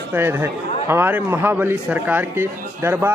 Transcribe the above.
मुस्तैद है। हमारे महाबली सरकार के दरबार।